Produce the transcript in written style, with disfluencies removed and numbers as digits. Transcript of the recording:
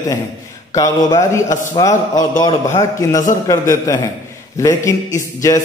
हैं, कारोबारी असफार और दौड़ भाग की नज़र कर देते हैं, लेकिन इस जैसे।